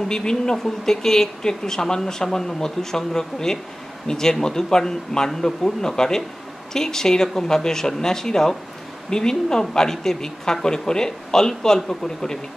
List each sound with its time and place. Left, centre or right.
0.1 s speech: centre